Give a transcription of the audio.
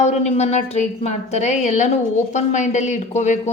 ಅವರು ನಿಮ್ಮನ್ನು ಟ್ರೀಟ್ ಮಾಡ್ತಾರೆ. ಎಲ್ಲನೂ ಓಪನ್ ಮೈಂಡಲ್ಲಿ ಇಟ್ಕೋಬೇಕು.